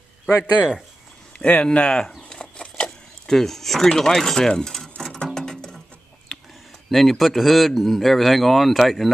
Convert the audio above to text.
Right there. And to screw the lights in. Then you put the hood and everything on, tighten it.